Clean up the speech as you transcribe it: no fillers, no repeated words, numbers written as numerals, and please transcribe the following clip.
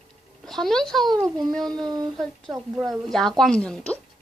화면상으로 보면은 살짝 뭐라 해요? 야광연두?